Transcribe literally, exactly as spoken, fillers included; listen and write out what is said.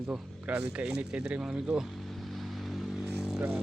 Amigo. Grabe kainit kay diri, mga amigo. Grabe.